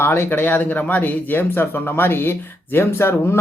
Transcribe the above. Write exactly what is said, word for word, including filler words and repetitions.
ஆளே கிடையாதுங்கிற மாதிரி James sir சொன்ன மாதிரி ஜேம்ஸ் சார். உன்ன.